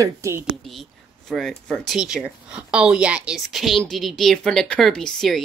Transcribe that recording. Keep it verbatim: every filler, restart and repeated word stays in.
D D D for, for teacher. Oh yeah, it's King D D D from the Kirby series.